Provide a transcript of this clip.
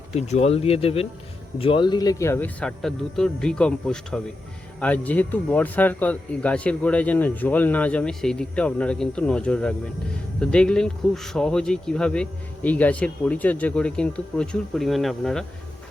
একটু জল দিয়ে দেবেন। জল দিলে কী হবে, সারটা দ্রুত ডিকম্পোস্ট হবে। আর যেহেতু বর্ষার গাছের গোড়ায় যেন জল না জমে সেই দিকটা আপনারা কিন্তু নজর রাখবেন। তো দেখলেন খুব সহজেই কিভাবে এই গাছের পরিচর্যা করে কিন্তু প্রচুর পরিমাণে আপনারা